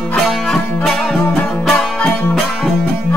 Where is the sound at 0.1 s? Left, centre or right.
Centre.